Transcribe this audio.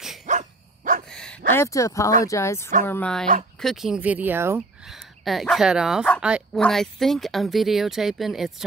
I have to apologize for my cooking video cut off. When I think I'm videotaping, it's